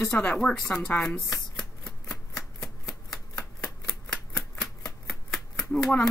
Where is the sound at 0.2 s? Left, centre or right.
Centre.